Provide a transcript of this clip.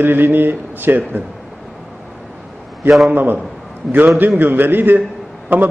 Veliliğini şey etmedim. Yalanlamadım. Gördüğüm gün veliydi ama.